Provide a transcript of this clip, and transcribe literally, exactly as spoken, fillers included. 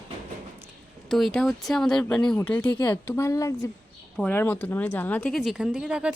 তো এটা হচ্ছে আমাদের মানে হোটেল থেকে এত ভালো লাগছে বলার মতো না, মানে জানলা থেকে যেখান থেকে দেখা।